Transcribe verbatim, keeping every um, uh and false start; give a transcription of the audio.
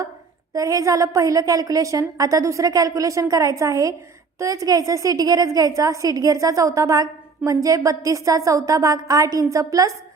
तर हे झालं पहिलं कॅल्क्युलेशन. आता दुसरं कॅल्क्युलेशन करायचं आहे. तेच घ्यायचं, सीट घेरच घ्यायचा. सीट घेरचा चौथा भाग म्हणजे बत्तीसचा चौथा भाग आठ इंच प्लस.